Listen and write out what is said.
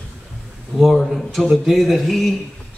Lord, until the day that he